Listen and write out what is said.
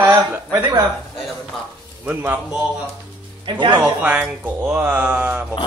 Quay tiếp rồi. Đây là Minh Mập. Minh Mập. Em cũng là một fan của một.